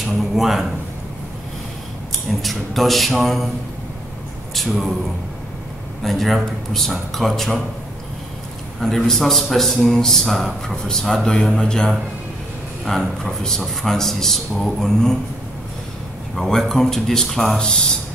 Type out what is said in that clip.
1, Introduction to Nigerian Peoples and Culture. And the resource persons are Professor Adoye Onoja and Professor Francis O. Onu. You are welcome to this class.